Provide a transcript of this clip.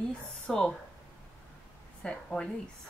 Isso! Sério, olha isso.